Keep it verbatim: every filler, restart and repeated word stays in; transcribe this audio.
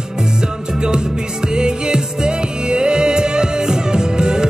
'Cause I'm just gonna be staying, staying.